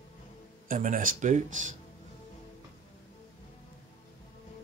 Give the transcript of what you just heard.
M&S boots.